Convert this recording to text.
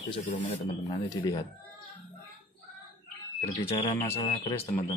10 menit teman-teman, nanti dilihat. Berbicara masalah keris teman-teman.